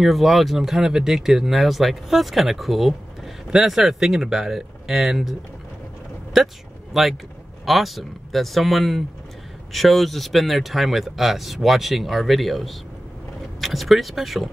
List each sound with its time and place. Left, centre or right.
0.0 s speech: centre
6.3 s speech: centre